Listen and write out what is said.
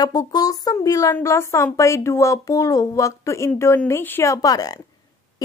Pukul 19 sampai 20 waktu Indonesia Barat.